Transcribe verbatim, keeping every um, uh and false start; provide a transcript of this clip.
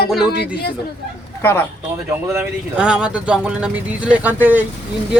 জঙ্গলে উঠিয়ে দিয়েছিল। কারা? তোমাদের জঙ্গলে নামিয়ে দিয়েছিল? হ্যাঁ, আমাদের জঙ্গলে নামিয়ে দিয়েছিল। এখান থেকে ইন্ডিয়া।